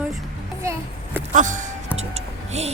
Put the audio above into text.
Evet. Ah çocuğum.